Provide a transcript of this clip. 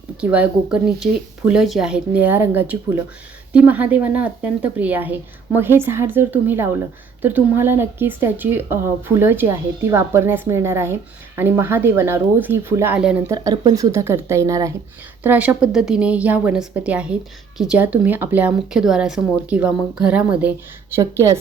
किंवा गोकर्णीची फुलं जी आहेत, निळ्या रंगाची फुलं, ती महादेवांना अत्यंत प्रिय आहे. मग हे झाड जर तुम्ही लावलं तर तुम्हाला नक्कीच त्याची फुलं जी आहेत ती वापरण्यास मिळणार आहे आणि महादेवांना रोज ही फुलं आल्यानंतर अर्पणसुद्धा करता येणार आहे. तर अशा पद्धतीने ह्या वनस्पती आहेत की ज्या तुम्ही आपल्या मुख्यद्वारासमोर किंवा मग घरामध्ये शक्य.